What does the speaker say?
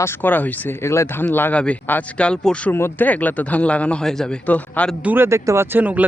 চাষ করা হয়েছে, এগুলা ধান লাগাবে আজকাল পরশুর মধ্যে, এগুলাতে ধান লাগানো হয়ে যাবে। তো আর দূরে দেখতে পাচ্ছেন ওগুলা।